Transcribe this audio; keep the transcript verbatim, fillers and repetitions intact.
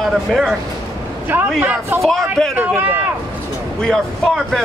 America. We are Don't let the light far better than that. go out. We are far better.